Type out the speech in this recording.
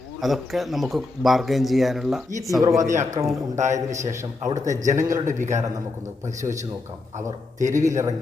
അതൊക്കെ നമുക്ക് ബാർഗൈൻ ചെയ്യാനുള്ള ഈ തീവ്രവാദി ആക്രമണം ഉണ്ടായതിനു ശേഷം അവിടുത്തെ ജനങ്ങളുടെ വികാരം നമുക്കൊന്ന് പരിശോധിച്ച് നോക്കാം. അവർ തെരുവിലിറങ്ങി.